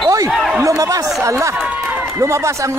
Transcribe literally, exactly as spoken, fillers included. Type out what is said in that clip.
Oy! Lumabas! Allah! Lumabas ang